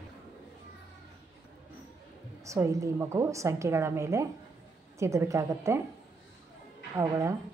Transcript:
So ಇಲ್ಲಿ ಮಗು ಸಂಖ್ಯೆಗಳ ಮೇಲೆ ತಿದ್ದಬೇಕಾಗತ್ತೆ. ಅವುಗಳ.